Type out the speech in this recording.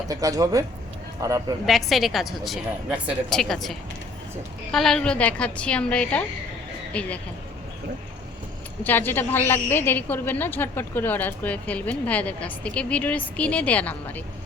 হাতে কাজ হবে আর আপনার ব্যাক সাইডে কাজ হচ্ছে। হ্যাঁ, ব্যাক সাইডে কাজ হবে। ঠিক আছে, কালারগুলো দেখাচ্ছি আমরা। এটা এই দেখেন, যার যেটা ভাল লাগবে দেরি করবেন না, ঝটপট করে অর্ডার করে ফেলবেন ভাইয়াদের কাছ থেকে, ভিডিওর স্ক্রিনে দেয়া নাম্বারে।